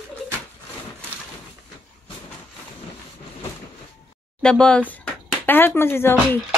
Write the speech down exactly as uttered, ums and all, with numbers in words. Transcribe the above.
The balls. Pa-help mo si Zoe.